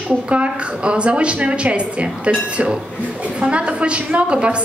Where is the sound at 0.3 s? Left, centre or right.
Right.